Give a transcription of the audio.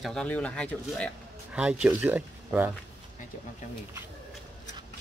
Cháu giao lưu là 2,5 triệu ạ. 2,5 triệu. Vâng. 2.500.000.